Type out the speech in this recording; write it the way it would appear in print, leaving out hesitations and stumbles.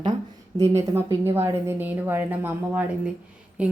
దీన్ని అయితే మా పిన్ని వాడింది, నేను వాడిన, మా అమ్మ వాడింది.